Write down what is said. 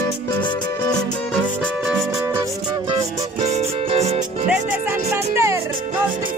Desde Santander nos